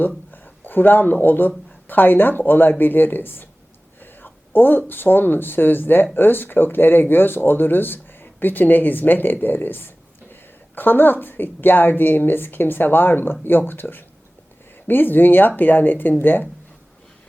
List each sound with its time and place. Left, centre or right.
0.3 s a woman's voice: left